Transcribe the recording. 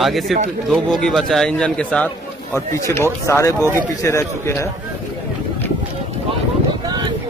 आगे सिर्फ 2 बोगी बचा है इंजन के साथ और पीछे बहुत सारे बोगी पीछे रह चुके हैं।